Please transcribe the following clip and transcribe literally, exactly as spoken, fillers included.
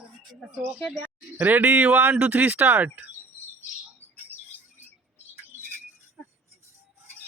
Ready, one two three start.